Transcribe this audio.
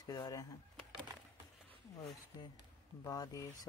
के द्वारा हैं। और उसके बाद ये।